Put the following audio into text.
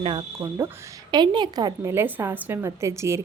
ಹಾಕ್ಕೊಂಡು ಎಣ್ಣೆ ಕಾದ್ಮೇಲೆ ಸಾಸಿವೆ ಮತ್ತು ಜೀರಿಗೆ.